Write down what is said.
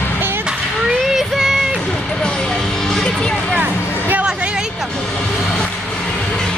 It's freezing! It really is. You can see your breath. Yeah, watch. Ready, ready, go.